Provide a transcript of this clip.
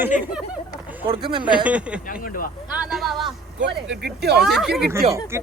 കൊടുക്കുന്നുണ്ട്. കിട്ടിയോ? ശരിക്കും കിട്ടിയോ?